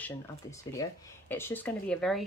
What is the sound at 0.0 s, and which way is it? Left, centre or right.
Speech, centre.